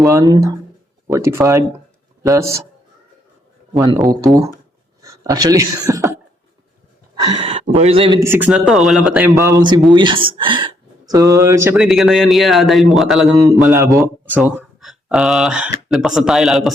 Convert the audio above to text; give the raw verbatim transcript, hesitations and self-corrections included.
one forty-five plus one oh two. Actually, four seventy-six na to. Wala pa tayong bawang sibuyas. So, syempre hindi ka na yan iya dahil mukha talagang malabo. So, uh, lagpas na tayo, lalagpas.